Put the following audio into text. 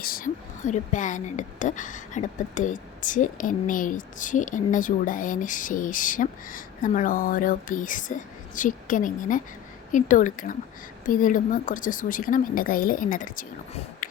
ശേഷം ഒരു പാനെടുത്ത് അടുപ്പത്ത് വെച്ച് എണ്ണയൊഴിച്ച് എണ്ണ ചൂടായതിന് ശേഷം നമ്മൾ ഓരോ പീസ് ചിക്കൻ ഇങ്ങനെ ഇട്ട് കൊടുക്കണം. അപ്പോൾ ഇതിടുമ്പോൾ കുറച്ച് സൂക്ഷിക്കണം, എന്റെ കയ്യിൽ എണ്ണ തെറിച്ച് വീണു.